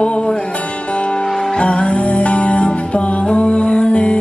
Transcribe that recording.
I am falling.